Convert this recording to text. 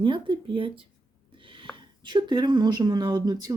Відняти 5. 4 множимо на 1,